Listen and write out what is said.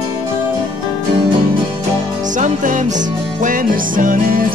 Sometimes when the sun is